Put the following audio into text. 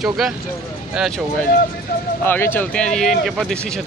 चौका है, चौका है जी। आगे चलते हैं जी, ये इनके पास देसी।